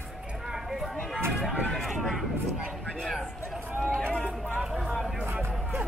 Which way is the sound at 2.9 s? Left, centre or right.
Centre.